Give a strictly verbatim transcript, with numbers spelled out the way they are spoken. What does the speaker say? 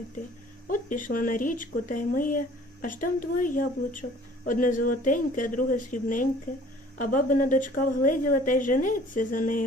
От пішла на річку та й миє, аж там двоє яблучок, одне золотеньке, а друге срібненьке. А бабина дочка вгледіла та й женеться за нею.